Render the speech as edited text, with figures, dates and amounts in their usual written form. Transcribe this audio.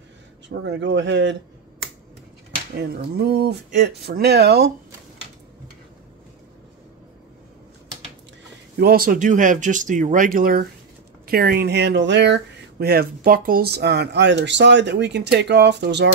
So we're going to go ahead and remove it for now. You also do have just the regular carrying handle there. We have buckles on either side that we can take off. Those are